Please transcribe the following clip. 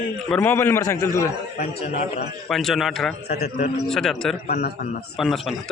बरं, mobile number सांगतील तुझा. 9518. 9518. 77. 77. 50 50. 50 50.